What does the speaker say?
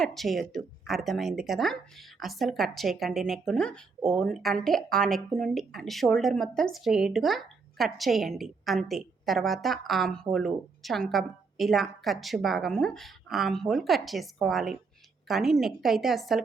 Cut చేయొద్దు. అర్థమైంది కదా? అస్సలు కట్ చేయకండి నెక్కును. అంటే ఆ నెక్ నుండి షోల్డర్ మొత్తం స్ట్రేట్గా కట్ చేయండి అంతే. తర్వాత ఆమ్ హోలు, చంక ఇలా ఖర్చు భాగము arm whole cut చేసుకోవాలి. కానీ నెక్ అయితే అస్సలు.